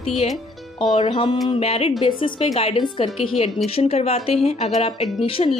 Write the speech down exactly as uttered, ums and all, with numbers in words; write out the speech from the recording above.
है और हम मेरिट बेसिस पे गाइडेंस करके ही एडमिशन करवाते हैं। अगर आप एडमिशन।